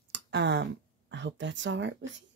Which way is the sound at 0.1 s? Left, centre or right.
Right.